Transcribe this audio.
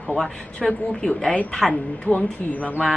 เพราะว่าช่วยกู้ผิวได้ทันท่วงทีมากๆ